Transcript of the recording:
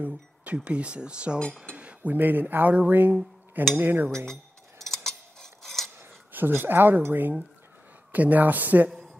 Two pieces. So we made an outer ring and an inner ring. So this outer ring can now sit.